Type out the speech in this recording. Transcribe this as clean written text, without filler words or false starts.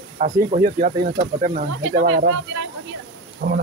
Así encogido, tirate ahí en esta paterna. Ahí te va a agarrar. ¿Cómo no?